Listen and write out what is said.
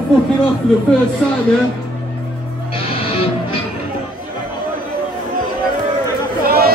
Fucking off for the first time, yeah?